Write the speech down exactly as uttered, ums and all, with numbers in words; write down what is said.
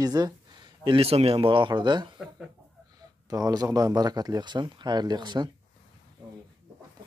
Ellik so'm ham bor oxirida. Xudo xohlasa, Xudoyim barakatli qilsin, xayrli qilsin.